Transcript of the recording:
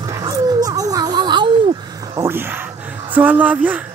Ow, ow, ow, ow, ow. Oh yeah. So I love you.